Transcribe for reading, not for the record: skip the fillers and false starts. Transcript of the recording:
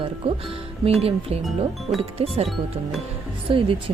వరకు మీడియం ఫ్లేమ్లో ఉడికితే సరిపోతుంది. సో ఇది.